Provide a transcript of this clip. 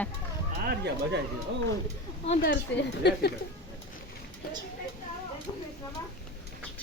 આ રહ્યા બધા છે. અંદર છે.